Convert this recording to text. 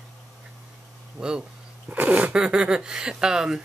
Whoa.